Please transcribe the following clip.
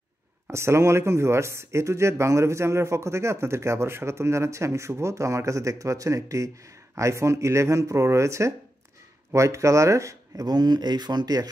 আসসালামু আলাইকুম viewers, A to Z Bangla review চ্যানেলের পক্ষ থেকে আপনাদেরকে আবারও স্বাগতম জানাচ্ছি। আমি শুভ। তো আমার কাছে দেখতে পাচ্ছেন একটি আইফোন 11 প্রো রয়েছে হোয়াইট কালারের, এবং এই ফোনটি।